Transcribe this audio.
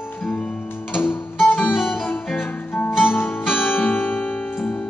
(no speech)